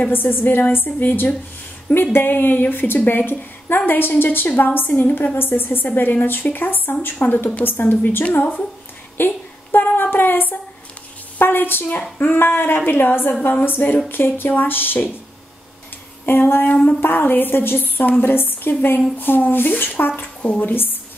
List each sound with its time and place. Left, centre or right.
0.1 s a woman's voice: left
9.1 s a sound: left
10.1 s a woman's voice: left
16.3 s a woman's voice: left